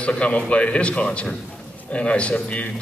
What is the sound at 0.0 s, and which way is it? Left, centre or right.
Speech, left.